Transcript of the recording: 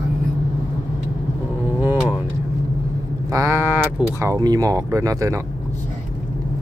โอ้ ป้าดภูเขามีหมอกด้วยเนาะเตอเนาะ ใช่